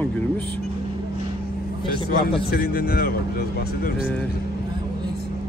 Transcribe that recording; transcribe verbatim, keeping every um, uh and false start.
Günümüz. Festivalin içeriğinde neler var? Biraz bahseder misin? Ee,